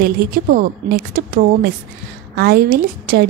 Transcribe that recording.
ഡൽഹിക്ക് പോകും. Next promise, I will study.